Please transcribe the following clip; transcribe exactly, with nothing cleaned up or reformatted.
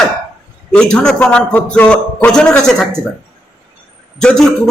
এই ধরনের প্রমাণপত্র কজনের কাছে থাকতে পারে? যদি কোনো